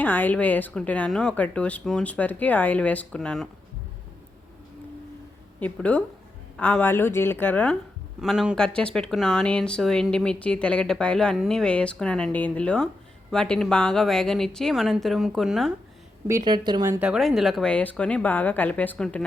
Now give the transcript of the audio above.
Oil వేసుకుంటున్నాను. ఒక 2 spoons వరకు ఆయిల్ వేసుకున్నాను. ఇప్పుడు ఆవాలు, జీలకర్ర, మనం కట్ చేసి పెట్టుకున్న ఆనియన్స్, ఎండుమిర్చి, తెల్లగడ్డపాయలు అన్నీ వేసుకున్నానండి ఇందులో. వాటిని బాగా వేగనిచ్చి మనం తురుముకున్న బీట్రూట్ తురుమంతా కూడా ఇందులోకి వేసుకొని బాగా కలిపేసుకుంటున్నాను.